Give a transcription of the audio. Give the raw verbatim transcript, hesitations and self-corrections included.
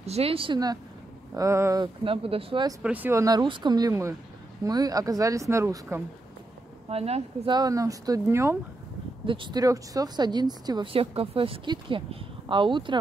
Женщина э, к нам подошла и спросила, на русском ли мы. Мы оказались на русском. Она сказала нам, что днем до четырёх часов с одиннадцати во всех кафе скидки, а утром